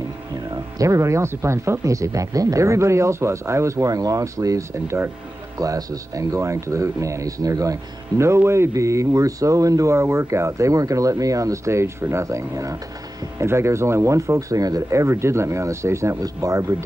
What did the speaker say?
You know. Everybody else was playing folk music back then, though. Everybody else was. I was wearing long sleeves and dark glasses and going to the Hootenannies, and they're going, "No way, B, we're so into our workout." They weren't going to let me on the stage for nothing, you know. In fact, there was only one folk singer that ever did let me on the stage, and that was Barbara.